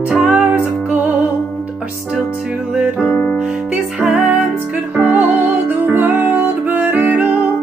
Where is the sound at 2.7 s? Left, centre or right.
Centre.